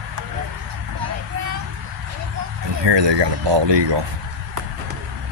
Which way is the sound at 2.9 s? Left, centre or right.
Right.